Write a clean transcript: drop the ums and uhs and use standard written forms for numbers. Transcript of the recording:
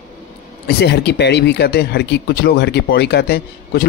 इसे हर की पैड़ी भी कहते हैं, कुछ लोग हर की पौड़ी कहते हैं, कुछ।